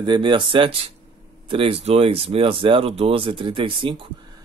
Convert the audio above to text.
67 3260 1235.